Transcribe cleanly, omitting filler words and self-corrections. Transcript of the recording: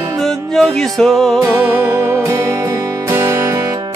여기서.